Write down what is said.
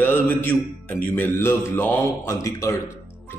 Well with you, and you may live long on the earth.